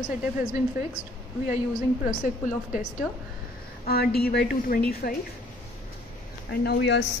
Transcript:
Setup has been fixed. We are using Proceq pull-off tester DY225, and now we are